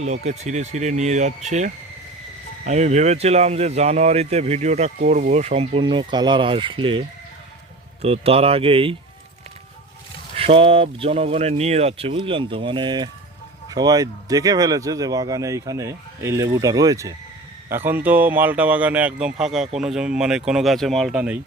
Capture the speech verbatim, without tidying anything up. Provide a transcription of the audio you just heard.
লোকে ছিঁড়ে ছিঁড়ে নিয়ে যাচ্ছে। আমি ভেবেছিলাম যে জানুয়ারিতে ভিডিওটা করব সম্পূর্ণ কালার আসলে, তো তার আগেই সব জনগণে নিয়ে যাচ্ছে, বুঝলেন তো। মানে সবাই দেখে ফেলেছে যে বাগানে এইখানে এই লেবুটা রয়েছে। এখন তো মালটা বাগানে একদম ফাঁকা, কোনো জমি মানে কোনো গাছে মালটা নেই।